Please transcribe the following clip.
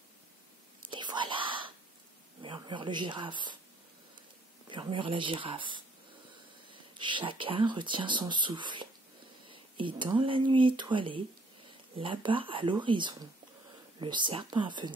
Les voilà, murmure le girafe, murmure la girafe. Chacun retient son souffle. Et dans la nuit étoilée, là-bas à l'horizon, le serpent.